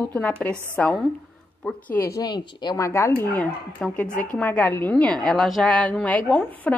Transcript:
Na pressão, porque, gente, é uma galinha. Então, quer dizer que uma galinha, ela já não é igual um frango.